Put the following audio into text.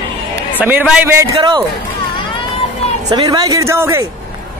समीर भाई वेट करो, समीर भाई गिर जाओगे।